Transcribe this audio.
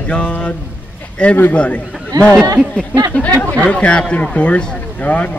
God, everybody. Mom. Co-captain, of course. God.